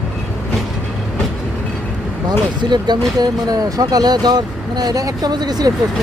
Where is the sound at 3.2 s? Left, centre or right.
Right.